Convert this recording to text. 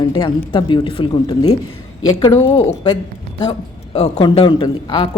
అంటే అంత బ్యూటిఫుల్గా ఉంటుంది. ఎక్కడో ఒక పెద్ద కొండ ఉంటుంది. ఆ.